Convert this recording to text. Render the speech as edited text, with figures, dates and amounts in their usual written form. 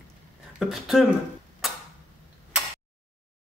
Öptüm.